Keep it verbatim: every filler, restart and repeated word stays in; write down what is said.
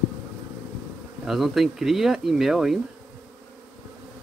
Elas não têm cria e mel ainda.